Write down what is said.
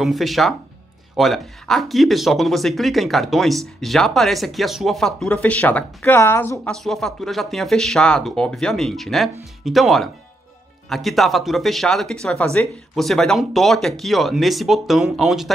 Vamos fechar. Olha, aqui, pessoal, quando você clica em cartões, já aparece aqui a sua fatura fechada, caso a sua fatura já tenha fechado, obviamente, né? Então, olha, aqui tá a fatura fechada, o que que você vai fazer? Você vai dar um toque aqui, ó, nesse botão onde tá